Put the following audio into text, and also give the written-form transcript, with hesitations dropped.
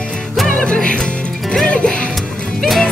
3, 4, 5.